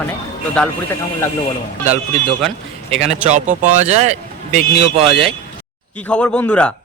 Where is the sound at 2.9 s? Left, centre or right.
Right.